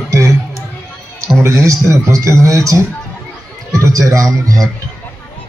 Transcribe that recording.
আমরা যে স্থানে উপস্থিত হয়েছি এটা হচ্ছে রামঘাট।